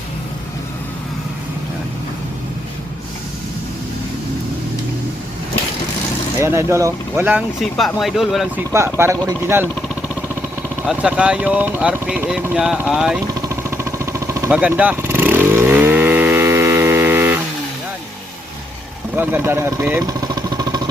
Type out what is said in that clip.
Ayan. Ayan idol, oh. Walang sipa mga idol, walang sipa, parang original. At saka yung RPM niya ay maganda. Ayan. Diba, ang ganda ng RPM.